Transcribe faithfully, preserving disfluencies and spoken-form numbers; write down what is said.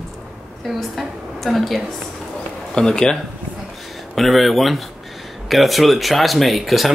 ¿Te gusta? Cuando quieras. Cuando quiera. Whenever I want. Gotta throw the trash, mate, because I'm